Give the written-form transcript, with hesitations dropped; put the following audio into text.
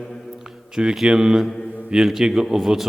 Człowiekiem wielkiego owocowania.